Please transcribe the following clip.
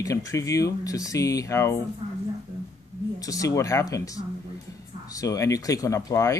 You can preview to see what happens. So, and you click on apply.